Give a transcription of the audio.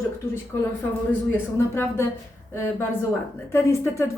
Że któryś kolor faworyzuje, są naprawdę bardzo ładne. Ten jest TT.